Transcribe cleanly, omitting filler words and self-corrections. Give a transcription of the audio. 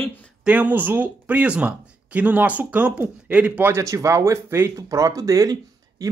Temos o Prisma, que no nosso campo ele pode ativar o efeito próprio dele e